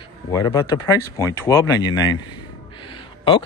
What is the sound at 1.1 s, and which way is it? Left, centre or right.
Speech, centre.